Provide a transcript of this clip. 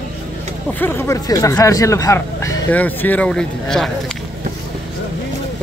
وفين غبرتي؟ أنا خارجين للبحر. يا سير وليدي بصحتك.